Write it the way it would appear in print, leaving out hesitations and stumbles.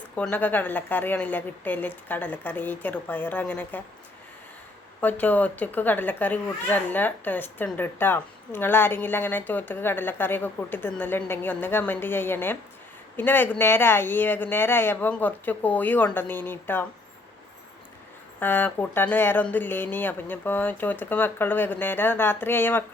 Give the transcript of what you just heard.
സ്കൂളിനൊക്കെ കടലക്കറിയാണല്ലോ കിട്ടല്, കടലക്കറി, ചെറുപയർ അങ്ങനെയൊക്കെ. അപ്പോൾ ചോറ്റക്ക് കടലക്കറി കൂട്ടി നല്ല ടേസ്റ്റ് ഉണ്ട് കേട്ടോ. നിങ്ങളാരെങ്കിലും അങ്ങനെ ചോറ്റക്ക് കടലക്കറിയൊക്കെ കൂട്ടി തിന്നലുണ്ടെങ്കിൽ ഒന്ന് കമൻറ്റ് ചെയ്യണേ. പിന്നെ വൈകുന്നേരമായപ്പം കുറച്ച് കോഴി കൊണ്ടുവന്നീനി കേട്ടോ. കൂട്ടാൻ വേറെ ഒന്നും ഇല്ലേനി. അപ്പം ഇനിയിപ്പോൾ ചോറ്റക്ക് മക്കൾ വൈകുന്നേരം രാത്രിയായ മക്കൾ.